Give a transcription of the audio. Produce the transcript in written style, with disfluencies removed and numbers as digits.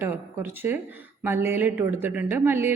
കേട്ടോ. കുറച്ച് മല്ലിയില ഇട്ട് കൊടുത്തിട്ടുണ്ട്. മല്ലിയില.